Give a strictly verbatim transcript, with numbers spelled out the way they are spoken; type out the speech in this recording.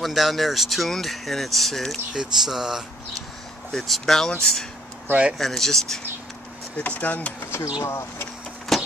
One down there is tuned and it's it's uh, it's balanced, Right. And it's just it's done to uh,